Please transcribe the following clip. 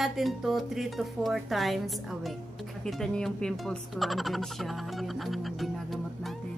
Natin to 3 to 4 times a week. Makita niyo yung pimples ko, andyan siya. Yun ang ginagamot natin.